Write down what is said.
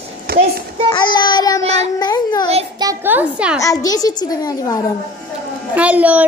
Questa Allora, ma almeno questa cosa al 10 ci dobbiamo arrivare. Allora.